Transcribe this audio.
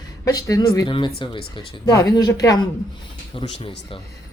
Бачите, ну він, Стремиться вискочить. Да, він уже прям Ручний став.